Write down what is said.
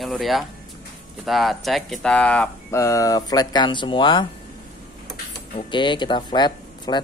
Lur ya. Kita cek, kita flatkan semua. Oke, kita flat.